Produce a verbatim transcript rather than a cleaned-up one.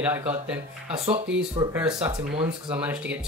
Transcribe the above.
That I got them. I swapped these for a pair of satin ones because I managed to get